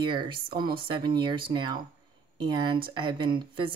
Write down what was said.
Years, almost 7 years now, and I have been